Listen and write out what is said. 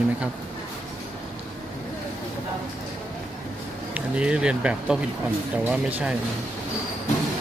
นะครับ อันนี้เรียนแบบโต๊ะหินอ่อนแต่ว่าไม่ใช่นะ